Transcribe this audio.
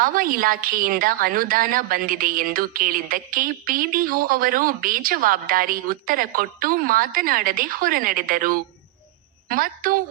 ಇಲಾಖೆಯಿಂದ ಅನುದಾನ ಬಂದಿದೆ ಎಂದು ಕೇಳಿದ್ದಕ್ಕೆ ಪಿಡಿಒ ಅವರು ಬೇಜವಾಬ್ದಾರಿ ಉತ್ತರ ಕೊಟ್ಟು ಮಾತನಾಡದೆ ಹೊರನಡೆದರು. ಮತ್ತು.